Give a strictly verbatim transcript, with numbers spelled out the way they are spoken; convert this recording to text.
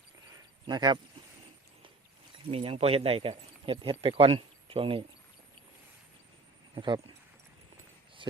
นะครับ มีหยังพอเฮ็ดได้ก็เฮ็ดเฮ็ดไปก่อนช่วงนี้ นะครับ